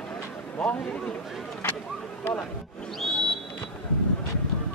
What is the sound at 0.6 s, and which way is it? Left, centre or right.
Speech, left.